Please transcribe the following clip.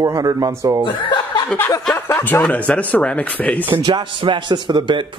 400 months old. Jonah, is that a ceramic face? Can Josh smash this for the bit,